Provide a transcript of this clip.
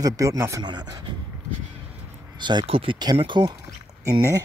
Never built nothing on it. So it could be chemical in there.